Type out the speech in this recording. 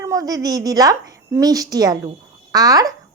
এর মধ্যে দিয়ে দিলাম মিষ্টি আলু আর।